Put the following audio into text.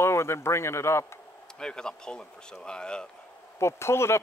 Low and then bringing it up. Maybe because I'm pulling for so high up. Well, pull it up.